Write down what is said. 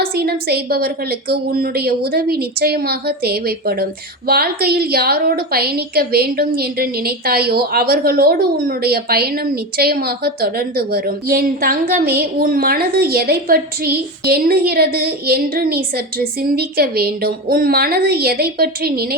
உதாசீனம் செய்பவர்களுக்கு உன்னுடைய உதவி நிச்சயமாக தேவைப்படும். வாழ்க்கையில் யாரோடு பயணிக்க வேண்டும் என்று நினைத்தாயோ அவர்களோடு உன்னுடைய பயணம் நிச்சயமாக தொடர்ந்து வரும். என் தங்கமே, உன் மனது எதை பற்றி எண்ணுகிறது என்று நீ சற்று சிந்திக்க வேண்டும். உன் மனது எதை பற்றி நினை